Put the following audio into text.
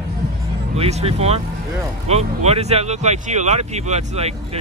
Police reform? Yeah. What does that look like to you? A lot of people, that's like,